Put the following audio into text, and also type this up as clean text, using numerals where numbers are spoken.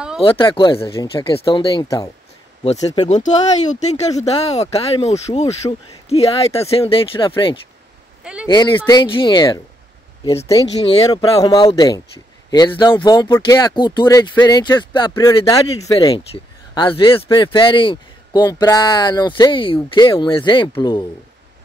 Outra coisa, gente, a questão dental. Vocês perguntam, ah, eu tenho que ajudar a Karma, o Xuxo, que ai, tá sem um dente na frente. Eles têm dinheiro. Eles têm dinheiro para arrumar o dente. Eles não vão porque a cultura é diferente, a prioridade é diferente. Às vezes preferem comprar, não sei o que, um exemplo.